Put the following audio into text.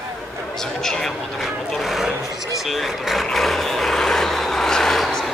Zvučí a má takové motorky, vždycky se.